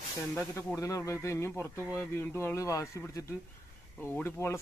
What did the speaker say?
എന്താ വെച്ചിട്ട് കൂടുതൽ നിർബന്ധം, ഇനിയും പുറത്തു പോയാൽ വീണ്ടും അവള് വാശി പിടിച്ചിട്ട് ഓടിപ്പോകാനുള്ള.